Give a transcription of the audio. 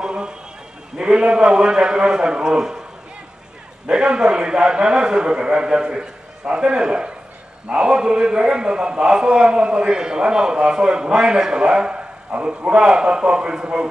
ನೀವಿಲ್ಲ ಅಂದ್ರೆ ಊರಿನ ಜಾತ್ರೆ ನಡೆಸಲ್ಲ ನೋಡೋದು ಬೇಕಂತಾರಲ್ಲ. ಈಗ ನಡೆಸಿರ್ಬೇಕಾದ್ರೆ ಆ ಜಾತ್ರೆ ಸಾಧ್ಯನೇ ಇಲ್ಲ. ನಾವ ದುಡಿದ್ರಾಗ ನಮ್ಮ ದಾಸೋಹ ಅನ್ನುವಂಥದ್ದು ಏನೈತಲ್ಲ, ನಮ್ಮ ದಾಸೋಹ ಗುಣ ಏನೈತಲ್ಲ, ಅದು ಕೂಡ ತತ್ವ ಪ್ರಿನ್ಸಿಪಲ್.